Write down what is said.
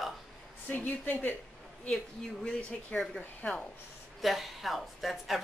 So you think that if you really take care of your health. The health, that's everything.